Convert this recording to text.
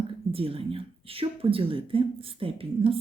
Ділення. Щоб поділити степінь на